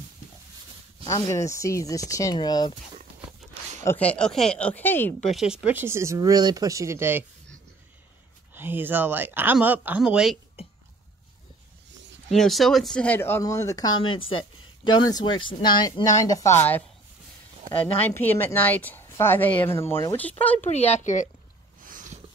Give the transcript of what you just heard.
I'm going to seize this chin rub. Okay, okay, okay, Britches. Britches is really pushy today. He's all like, I'm up, I'm awake. You know, someone said on one of the comments that Donuts works 9 to 5. 9 p.m. at night, 5 a.m. in the morning, which is probably pretty accurate.